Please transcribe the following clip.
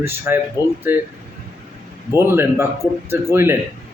সাহেব বললেন বা করতে কইলেন।